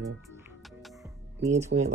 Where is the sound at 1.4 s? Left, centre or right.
Right.